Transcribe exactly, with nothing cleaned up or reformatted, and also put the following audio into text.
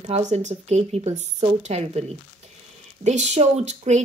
Thousands of gay people so terribly. They showed great.